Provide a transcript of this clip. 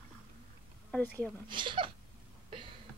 I just killed him.